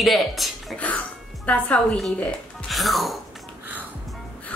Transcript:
Eat it. That's how we eat it.